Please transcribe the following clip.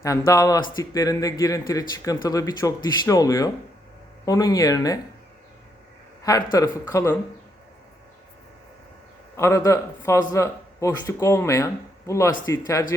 Yani dağ lastiklerinde girintili çıkıntılı birçok dişli oluyor. Onun yerine her tarafı kalın, arada fazla boşluk olmayan bu lastiği tercih